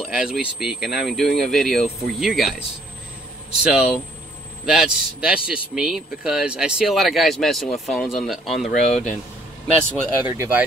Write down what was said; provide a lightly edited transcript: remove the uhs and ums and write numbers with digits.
As we speak, and I'm doing a video for you guys. So that's just me, because I see a lot of guys messing with phones on the road and messing with other devices.